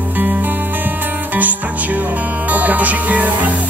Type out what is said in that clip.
Stačil okamžik jen.